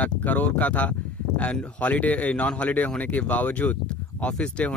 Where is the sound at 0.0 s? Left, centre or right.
Left.